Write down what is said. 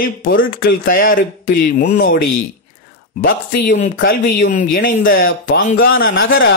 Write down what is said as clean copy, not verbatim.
பொருட்கள் தயாரிப்பில் முன்னோடி. பக்தியும் கல்வியும் இணைந்த பாங்கான நகர.